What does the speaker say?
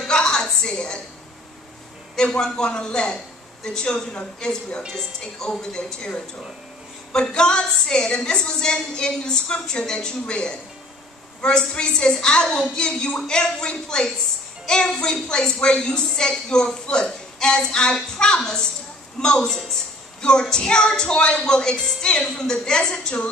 God said they weren't going to let the children of Israel just take over their territory. But God said, and this was in the scripture that you read, verse 3 says, I will give you every place where you set your foot, as I promised Moses. Your territory will extend from the desert to